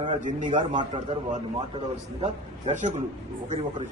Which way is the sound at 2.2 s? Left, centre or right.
Right.